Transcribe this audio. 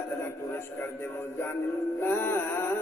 আমি পুরস্কার দেব জান্নাত।